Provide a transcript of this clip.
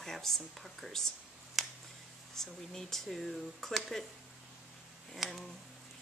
Have some puckers. So we need to clip it and